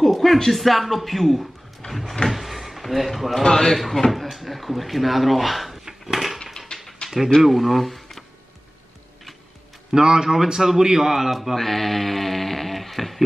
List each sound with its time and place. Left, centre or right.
0.0 s speech: centre
1.9 s a sound: centre
2.2 s speech: centre
3.4 s speech: centre
4.1 s speech: centre
6.1 s a sound: centre
6.7 s a sound: left
7.4 s speech: centre
9.9 s a man's voice: right; by 11.5 s centre
11.5 s speech: centre